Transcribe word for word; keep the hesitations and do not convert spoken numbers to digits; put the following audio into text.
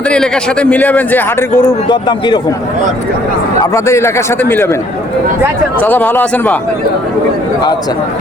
আপনাদের এলাকার সাথে মিলাবেন যে হাটের গরুর দরদাম কীরকম, আপনাদের এলাকার সাথে মিলাবেন। চাচা ভালো আছেন বা? আচ্ছা।